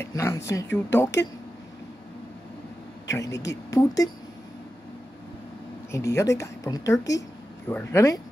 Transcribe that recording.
Nonsense you talking? Trying to get Putin and the other guy from Turkey? You are ready?